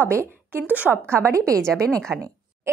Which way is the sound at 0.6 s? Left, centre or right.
Right.